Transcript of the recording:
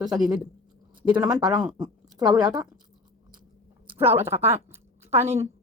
Sa gilid. Dito naman parang flour yata. Flour at saka kanin.